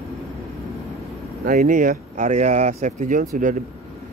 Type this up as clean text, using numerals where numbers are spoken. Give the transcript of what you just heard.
Nah, ini ya area safety zone sudah.